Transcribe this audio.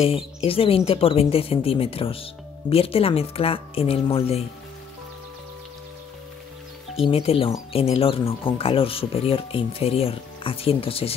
Es de 20 por 20 centímetros. Vierte la mezcla en el molde y mételo en el horno con calor superior e inferior a 160.